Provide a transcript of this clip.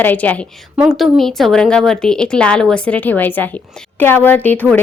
करायचे आहे. मग तुम्ही चौरंगावरती एक लाल वस्त्र ठेवायचं आहे, त्यावरती थोडे.